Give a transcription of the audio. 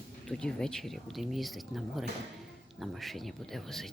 Тоді ввечері будемо їздити на море, на машині буде возити.